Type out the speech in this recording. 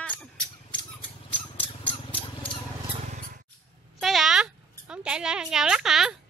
Sao vậy? Không chạy lại hàng rào lắc hả?